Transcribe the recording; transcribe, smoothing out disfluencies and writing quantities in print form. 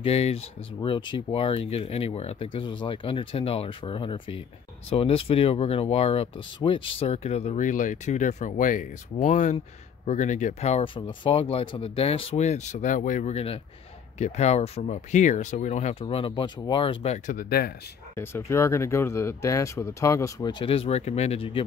Gauge. This is real cheap wire. You can get it anywhere. I think this was like under $10 for 100 feet. So in this video, we're going to wire up the switch circuit of the relay two different ways. One, we're going to get power from the fog lights on the dash switch, so that way we're going to get power from up here, so we don't have to run a bunch of wires back to the dash. Okay, so if you are going to go to the dash with a toggle switch, it is recommended you get